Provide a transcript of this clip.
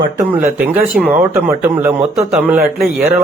மட்டும் இல்ல, தென்காசி மாவட்டம் மட்டும் இல்ல, மொத்த தமிழ்நாட்டில்.